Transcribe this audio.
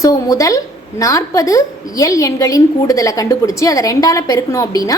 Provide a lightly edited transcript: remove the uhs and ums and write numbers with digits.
so முதல் 40 இயல் எண்களின் கூடுதலை கண்டுபிடிச்சி அதை ரெண்டால பெருக்கணும் அப்படின்னா